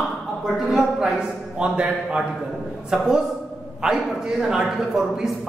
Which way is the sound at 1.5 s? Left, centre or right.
Centre.